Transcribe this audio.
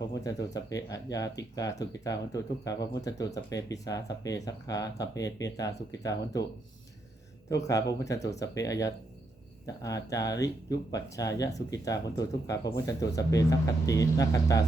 pamuccantu. Sabbe aññātikā sukhitā hontu dukkhā pamuccantu. Sabbe pisā sabbe yakkhā sabbe petā sukhitā hontu dukkhā pamuccantu. Sabbe ācariyupajjhāyā sukhitā hontu dukkhā pamuccantu. Sabbe nakkhattā